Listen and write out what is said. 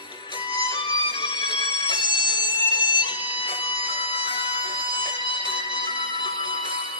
(no speech)